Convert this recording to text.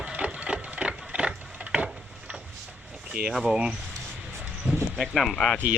โอเคครับผม แมกนัม RT.